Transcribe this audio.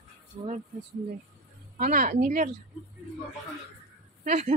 Олар да сондай. Ана нелер.